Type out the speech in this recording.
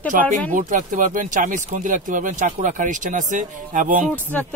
Chopping board রাখতে পারবেন, চামিচ খুন্তি রাখতে পারবেন, চাকু রাখার স্ট্যান্ড আছে এবং।